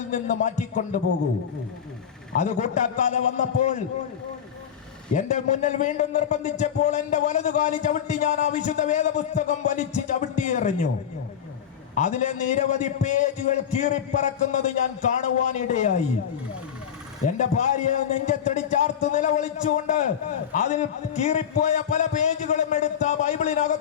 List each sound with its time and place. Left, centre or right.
0.1 s a man's voice: left
2.3 s a man's voice: left
5.1 s a man's voice: left
11.9 s a man's voice: left
17.2 s a man's voice: left